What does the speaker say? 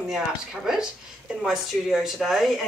The Art Cupboard in my studio today.